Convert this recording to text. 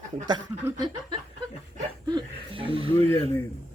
Puta. Guguyan eh.